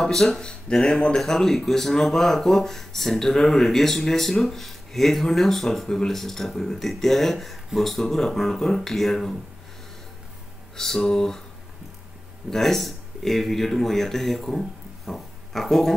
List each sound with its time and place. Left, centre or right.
0.0 s speech: centre
0.4 s speech: centre
10.8 s speech: centre
12.4 s speech: centre